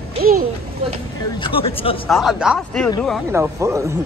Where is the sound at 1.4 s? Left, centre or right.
Centre.